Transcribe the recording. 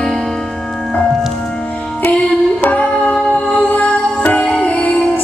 And all the things.